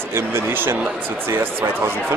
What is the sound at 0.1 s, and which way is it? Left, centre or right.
Speech, right.